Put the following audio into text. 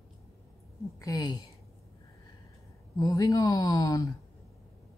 Okay, moving on.